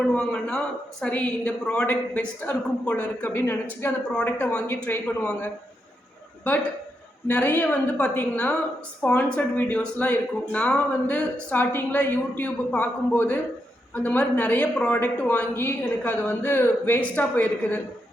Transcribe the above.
பண்ணுவாங்கன்னா, சரி இந்த ப்ராடக்ட் பெஸ்ட்டாக இருக்கும் போல இருக்குது அப்படின்னு நினச்சிட்டு அந்த ப்ராடக்டை வாங்கி ட்ரை பண்ணுவாங்க. பட் நிறைய வந்து பார்த்திங்கன்னா ஸ்பான்சர்ட் வீடியோஸ்லாம் இருக்கும். நான் வந்து ஸ்டார்டிங்கில் யூடியூப் பார்க்கும்போது அந்த மாதிரி நிறைய ப்ராடக்ட் வாங்கி எனக்கு அது வந்து வேஸ்ட்டாக போயிருக்குது.